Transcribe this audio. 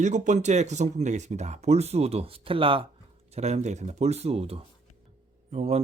일곱 번째 구성품 되겠습니다. 볼스우드 스텔라 제라늄 되겠습니다. 볼스우드. 요건